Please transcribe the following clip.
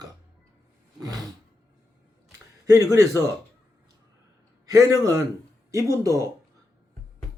그래서 혜능은 이분도.